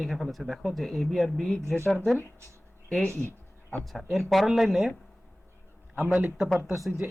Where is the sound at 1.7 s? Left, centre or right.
Centre.